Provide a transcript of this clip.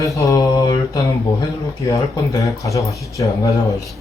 그래서 일단은 뭐 해설기 할 건데 가져가실지 안 가져가실지.